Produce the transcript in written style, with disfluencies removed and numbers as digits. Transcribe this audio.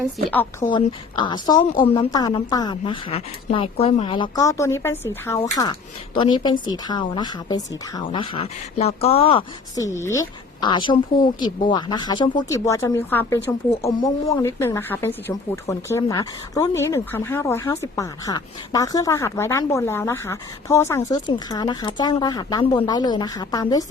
เป็นสีออกโทนส้มอมน้ำตาลน้ำตาลนะคะลายกล้วยไม้แล้วก็ตัวนี้เป็นสีเทาค่ะ ตัวนี้เป็นสีเทานะคะ เป็นสีเทานะคะ แล้วก็สีชมพูกีบบัวนะคะ ชมพูกีบบัวจะมีความเป็นชมพูอมม่วงๆนิดนึงนะคะ เป็นสีชมพูโทนเข้มนะ รุ่นนี้ 1,550 บาทค่ะดาขึ้นรหัสไว้ด้านบนแล้วนะคะ โทรสั่งซื้อสินค้านะคะ แจ้งรหัสด้านบนได้เลยนะคะ ตามด้วย